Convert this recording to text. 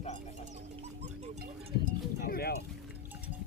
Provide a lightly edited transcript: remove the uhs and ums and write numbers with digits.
เอาแล้ว